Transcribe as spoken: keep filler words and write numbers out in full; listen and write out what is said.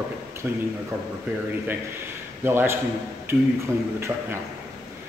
Carpet cleaning or carpet repair or anything, they'll ask you, do you clean with a truck mount?